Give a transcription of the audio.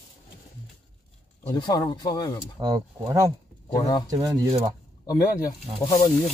我就放外面吧。裹上，裹上，这没问题对吧？啊，没问题。我害怕你。